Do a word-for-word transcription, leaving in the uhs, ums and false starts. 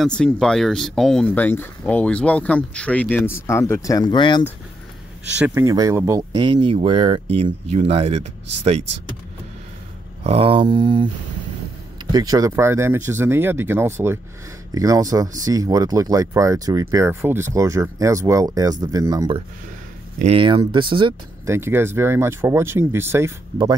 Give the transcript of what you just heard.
Buyer's own bank, always welcome. Trade-ins under ten grand. Shipping available anywhere in United States. Um, picture of the prior damage is in the ad. You can also you can also see what it looked like prior to repair. Full disclosure, as well as the V I N number. And this is it. Thank you guys very much for watching. Be safe. Bye-bye.